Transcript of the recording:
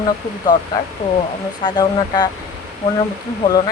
খুব দরকার। তো আমার সাদা ওড়নাটা মনের মতন হলো না।